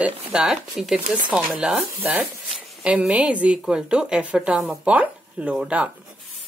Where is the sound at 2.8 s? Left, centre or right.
Centre.